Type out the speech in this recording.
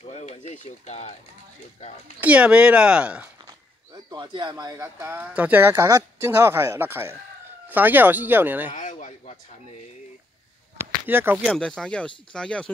我反正小加，小加。囝袂啦。大只嘛会共加。大只共加甲枕头仔开啊，落开啊。三角四角尔呢。偌田的。你遮狗囝毋知三角三角。